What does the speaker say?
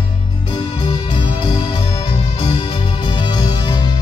(no speech)